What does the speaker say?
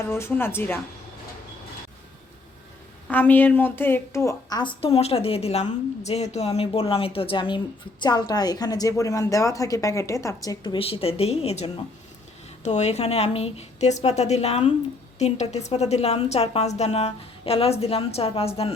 রসুন আর জিরা। আমি এর মধ্যে একটু আস্ত মশলা দিয়ে দিলাম, যেহেতু আমি বললামই তো যে আমি চালটা এখানে যে পরিমাণ দেওয়া থাকে প্যাকেটে তার চেয়ে একটু বেশি দিই এজন্য। তো এখানে আমি তেজপাতা দিলাম, 3টা তেজপাতা দিলাম, 4-5 দানা এলাচ দিলাম, 4-5 দানা।